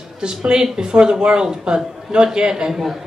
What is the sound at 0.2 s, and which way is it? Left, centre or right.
Speech, centre.